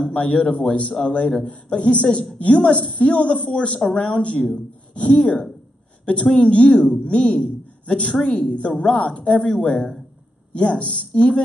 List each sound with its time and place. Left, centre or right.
0.1 s a woman's voice: left
10.5 s a woman's voice: left